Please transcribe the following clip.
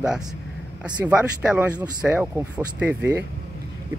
Assim, vários telões no céu, como se fosse TV. E